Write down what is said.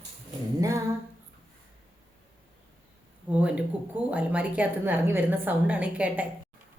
എന്നാ? ഓ, എന്റെ കുക്കു അലമാരിക്കകത്ത് നിന്ന് ഇറങ്ങി വരുന്ന സൗണ്ടാണ് ഈ കേട്ടെ.